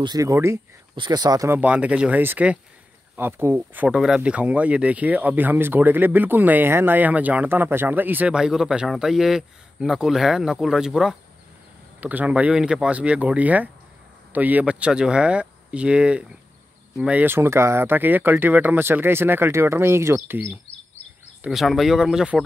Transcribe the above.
दूसरी घोड़ी उसके साथ में बांध के जो है इसके आपको फोटोग्राफ दिखाऊंगा। ये देखिए, अभी हम इस घोड़े के लिए बिल्कुल नए हैं, ना ये हमें जानता ना पहचानता। इसे भाई को तो पहचानता, ये नकुल है, नकुल रजपुरा। तो किसान भाइयों, इनके पास भी एक घोड़ी है। तो ये बच्चा जो है, ये मैं ये सुन के आया था कि ये कल्टीवेटर में चल के इसने कल्टीवेटर में ईख जोती। तो किसान भाइयों, अगर मुझे फोटो।